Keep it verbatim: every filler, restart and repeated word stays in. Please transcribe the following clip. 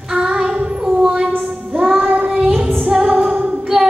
I want the little girl.